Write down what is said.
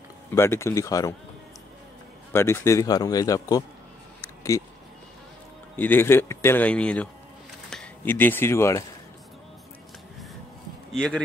Bed क्यों दिखा रहा हूँ? बेड इसलिए दिखा रहा हूँ गाइस आपको कि ये देख रहे हो ईंटें लगाई हुई हैं जो, ये देसी जुगाड़ है। ये अगर।